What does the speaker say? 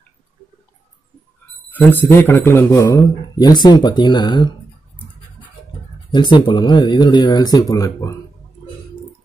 Friends, இதே கணக்கில் நம்ம எல்சிஎம் பார்த்தீங்கன்னா எல்சிஎம் போடலாமா? இதனுடைய எல்சிஎம் போடலாம். இப்போ.